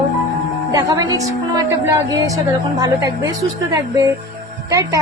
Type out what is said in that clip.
দেখা হবে নেক্সট কোনো একটা ব্লগে। সে ততক্ষণ ভালো থাকবে, সুস্থ থাকবে। টাটা।